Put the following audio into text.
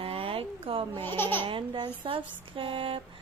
Like, komen, dan subscribe.